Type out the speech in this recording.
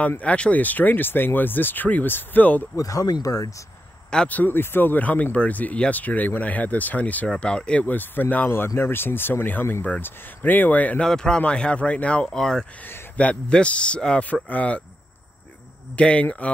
Actually, the strangest thing was this tree was filled with hummingbirds. Absolutely filled with hummingbirds yesterday when I had this honey syrup out. It was phenomenal. I've never seen so many hummingbirds. But anyway, another problem I have right now are that this gang